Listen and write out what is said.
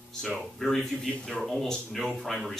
So very few people, there are almost no primary